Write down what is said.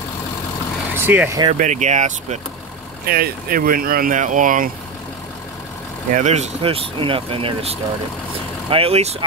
I see a hair bit of gas, but it wouldn't run that long. Yeah, there's enough in there to start it. I at least